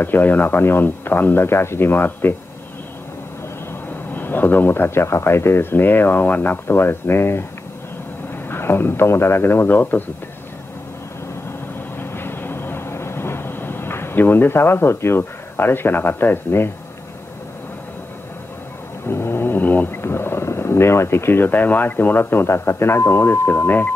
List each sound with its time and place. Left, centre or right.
0.0 s speech: left
4.1 s speech: left
8.5 s speech: left
12.0 s vehicle: left
19.0 s speech: left